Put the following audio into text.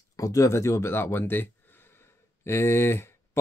I'll do a video about that one day. But